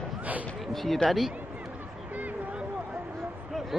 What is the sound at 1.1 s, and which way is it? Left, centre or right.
Speech, centre.